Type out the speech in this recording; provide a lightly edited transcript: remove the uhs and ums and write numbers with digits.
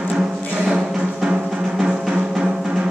(no speech)